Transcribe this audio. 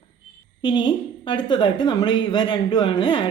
ഇനി അടുത്തതായിട്ട് നമ്മൾ ഇവ രണ്ടുമാണ്.